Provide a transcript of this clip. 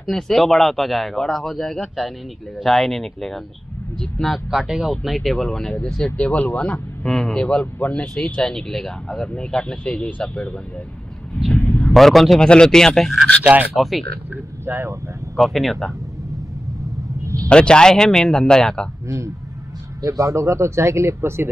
से तो बड़ा होता जाएगा, बड़ा हो जाएगा, चाय नहीं निकलेगा, चाय नहीं निकलेगा फिर। जितना काटेगा उतना ही टेबल बनेगा। जैसे टेबल हुआ ना, टेबल बनने से ही चाय निकलेगा, अगर नहीं काटने से जैसा पेड़ बन जाएगा। और कौन सी फसल होती है यहाँ पे? चाय, कॉफी? सिर्फ चाय होता है, कॉफी नहीं होता। अरे चाय है मेन धंधा यहाँ का। ये बागडोगरा तो चाय के लिए प्रसिद्ध है।